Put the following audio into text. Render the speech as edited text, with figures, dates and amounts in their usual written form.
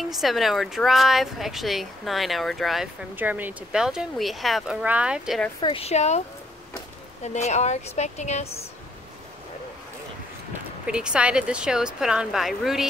7-hour drive, actually 9-hour drive from Germany to Belgium. We have arrived at our first show, and they are expecting us. Pretty excited. This show is put on by Rudy.